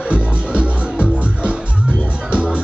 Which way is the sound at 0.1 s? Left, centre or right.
Right.